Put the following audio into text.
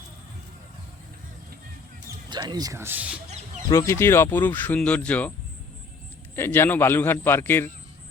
Chinese ঘাস। প্রকৃতির অপরূপ সৌন্দর্য যেন বালুরঘাট পার্কের।